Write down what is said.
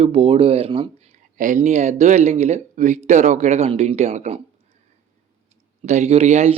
Board വരണം. ഇനി അതും അല്ലെങ്കിൽ വിക്ടർ റോക്കയുടെ കണ്ടിന്യൂറ്റി നടക്കണം. ഇതായിരിക്കും റിയാലിറ്റി.